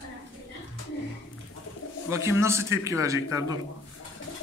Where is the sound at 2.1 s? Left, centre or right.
Centre.